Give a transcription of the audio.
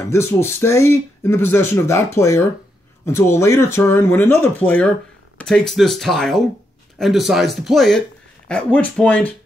This will stay in the possession of that player until a later turn when another player takes this tile and decides to play it, at which point